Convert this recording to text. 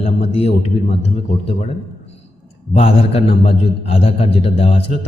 Number দিয়ে ওটিপির মাধ্যমে করতে পারেন, বা আধার কার্ড নাম্বার, যদি আধার কার্ড যেটা দেওয়া ছিল।